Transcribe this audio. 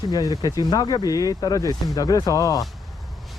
보시면 이렇게 지금 낙엽이 떨어져 있습니다. 그래서